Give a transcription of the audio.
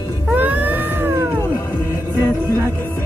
It's not.